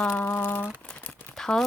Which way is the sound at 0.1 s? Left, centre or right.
Left.